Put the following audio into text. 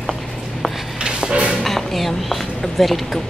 I am ready to go.